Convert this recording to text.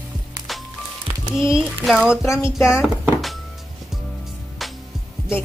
Y la otra mitad de